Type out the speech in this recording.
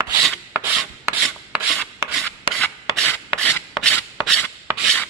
(no speech)